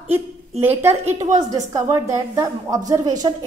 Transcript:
Later it was discovered that the observation